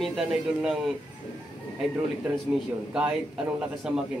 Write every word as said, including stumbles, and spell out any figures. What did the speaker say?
Gamitan, idol, ng hydraulic transmission, kahit anong lakas ng makina.